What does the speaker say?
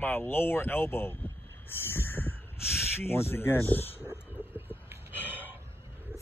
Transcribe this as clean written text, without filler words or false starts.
My lower elbow. Jesus. Once again.